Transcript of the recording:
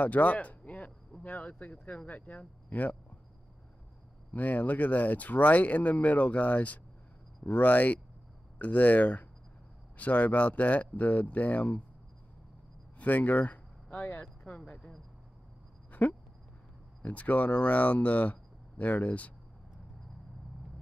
It dropped? Yeah. Now it looks like it's coming back down. Yep. Man, look at that. It's right in the middle, guys. Right there. Sorry about that. The damn finger. Oh, yeah, it's coming back down. It's going around the... There it is.